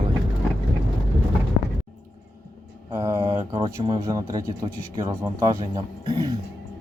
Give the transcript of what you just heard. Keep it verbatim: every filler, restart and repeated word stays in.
Е, Коротше, ми вже на третій точечці розвантаження.